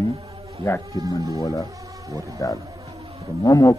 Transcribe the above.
I ye a timmandi wo la, wo te daa la. Woto moo wo moo.